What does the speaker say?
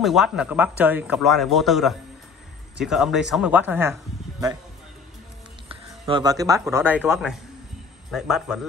60W là các bác chơi cặp loa này vô tư rồi. Chỉ có âm ly 60W thôi ha. Đấy. Rồi và cái bát của nó đây các bác này. Đấy, bát vẫn.